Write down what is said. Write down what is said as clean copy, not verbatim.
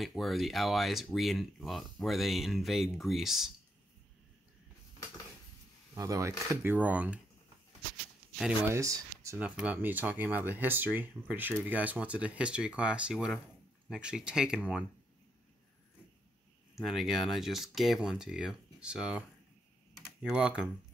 Where the Allies where they invade Greece. Although I could be wrong. Anyways, it's enough about me talking about the history. I'm pretty sure if you guys wanted a history class, you would have actually taken one. Then again, I just gave one to you, so you're welcome.